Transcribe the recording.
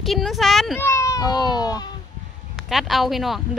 กินจั่งซั้น โอ้ กัดเอาพี่น้อง